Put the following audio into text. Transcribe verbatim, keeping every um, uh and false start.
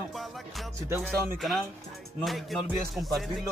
Si te ha gustado mi canal, no, no olvides compartirlo.